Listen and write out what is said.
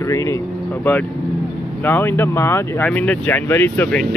Raining, but now in the March, I mean the January is the winter.